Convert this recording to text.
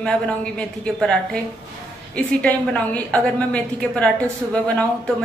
मैं बनाऊंगी मेथी के पराठे, इसी टाइम बनाऊंगी। अगर मैं मेथी के पराठे सुबह बनाऊं तो।